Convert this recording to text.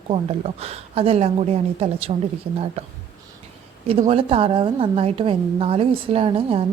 ഉണ്ടല്ലോ, അതെല്ലാം കൂടിയാണ് ഈ തിളച്ചുകൊണ്ടിരിക്കുന്നത് കേട്ടോ. ഇതുപോലെ താറാവ് നന്നായിട്ട് 4 വിസിലാണ് ഞാൻ.